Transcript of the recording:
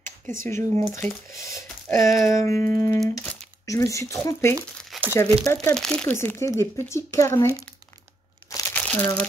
Qu'est-ce que je vais vous montrer? Je me suis trompée. J'avais pas capté que c'était des petits carnets. Alors,